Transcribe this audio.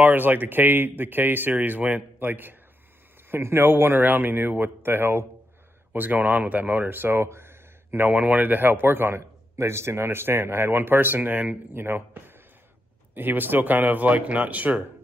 Far as like the K series went, like no one around me knew what the hell was going on with that motor. So no one wanted to help work on it. They just didn't understand. I had one person and, you know, he was still kind of like not sure.